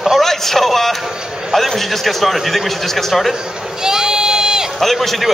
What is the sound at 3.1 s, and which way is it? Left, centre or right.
Speech, centre.